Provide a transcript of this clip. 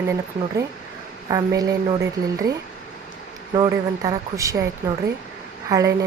ನೆನಪು ನೋಡ್ರಿ. ಆಮೇಲೆ ನೋಡಿರ್ಲಿಲ್ಲ ರೀ. ನೋಡಿ ಒಂಥರ ಖುಷಿ ಆಯ್ತು ನೋಡ್ರಿ. ಹಳೆ.